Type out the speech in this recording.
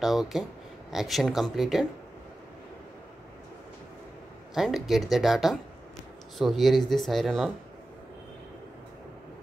Okay, action completed, and get the data. So here is the siren on.